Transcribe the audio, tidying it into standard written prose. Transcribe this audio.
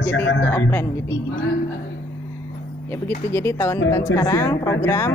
Jadi ke offline gitu. Ya begitu. Jadi tahun-tahun sekarang program.